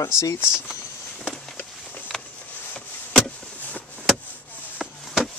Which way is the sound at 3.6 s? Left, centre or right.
Left.